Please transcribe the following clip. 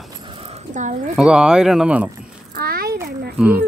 നമുക്ക് 1000 എണ്ണം വേണം. 1000 എണ്ണം.